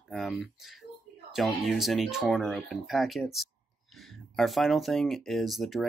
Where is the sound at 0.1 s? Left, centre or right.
Centre.